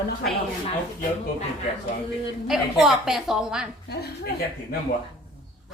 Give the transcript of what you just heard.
เนาะค่ะ เอาเดี๋ยวตัวถึง82 ไอ้ออก82วัน ไอ้แค่ถึงน้ำบ่